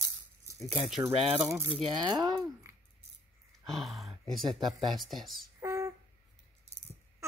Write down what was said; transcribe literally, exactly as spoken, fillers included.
You got your rattle? Yeah? Is it the bestest?